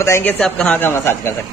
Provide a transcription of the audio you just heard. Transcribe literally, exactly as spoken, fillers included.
बताएंगे इससे आप कहाँ कहाँ मसाज कर सकते हैं।